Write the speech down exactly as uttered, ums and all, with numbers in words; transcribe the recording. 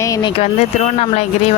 இன்றைக்கி வந்து திருவண்ணாமலை கிரி.